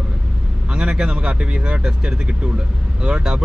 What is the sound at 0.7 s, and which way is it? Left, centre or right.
Speech, right.